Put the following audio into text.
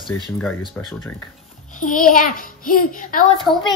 Station got you a special drink. Yeah, I was hoping.